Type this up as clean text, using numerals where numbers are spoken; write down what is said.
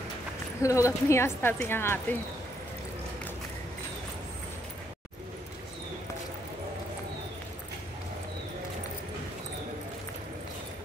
लोग अपनी आस्था से यहाँ आते हैं।